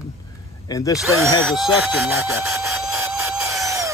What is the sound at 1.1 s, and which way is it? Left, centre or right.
Speech, centre.